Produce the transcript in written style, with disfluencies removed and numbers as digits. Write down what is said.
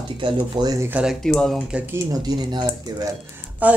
Lo podés dejar activado, aunque aquí no tiene nada que ver.